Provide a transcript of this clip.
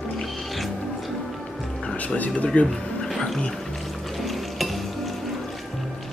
They're spicy, but they're good. Fuck me.